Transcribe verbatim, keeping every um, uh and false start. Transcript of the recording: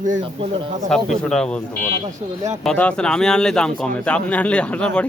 ছাব্বিশশো টাকা পর্যন্ত বলে। কথা হচ্ছে না, আমি আনলে দাম কমে, তা আপনি আনলে আসার পরে।